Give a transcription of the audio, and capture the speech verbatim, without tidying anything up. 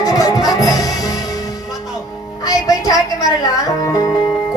बैठा के बताओ। आई बैठा के मारेला।